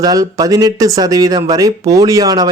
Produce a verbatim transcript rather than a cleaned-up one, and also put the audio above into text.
முதல் பதினெட்டு சதவீதம் வரை போலியானவை.